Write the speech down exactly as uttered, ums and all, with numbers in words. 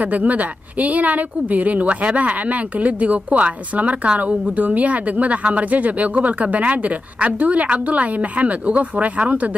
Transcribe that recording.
Degmada iyo inaanay ku biirin waxyaabaha ammaanka lidiga ku ah, islamarkaana uu gudoomiyaha degmada Xamar Jajab ee gobolka Banaadir Cabdiweli Cabdulaahi Maxamed uga furay xarunta.